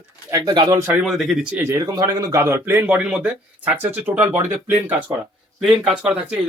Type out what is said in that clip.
একটা গাদোয়াল শাড়ির মধ্যে দেখিয়ে দিচ্ছি। এই যে এরকম ধরনের কিন্তু গাদোয়াল প্লেন বডির মধ্যে থাকছে, হচ্ছে টোটাল বডিতে প্লেন কাজ করা, প্লেন কাজ করা থাকছে। এই।